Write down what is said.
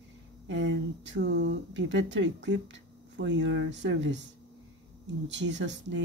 and to be better equipped for your service. In Jesus' name.